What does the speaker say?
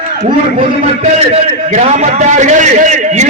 ஊர் பொதுமக்கள், கிராமத்தார்கள்.